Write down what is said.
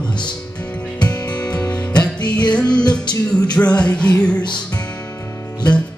At the end of 2 dry years, left.